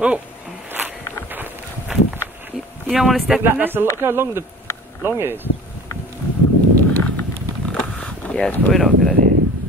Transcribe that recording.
Oh. You don't want to step in there? That's a look how long it is. Yeah, it's probably not a good idea.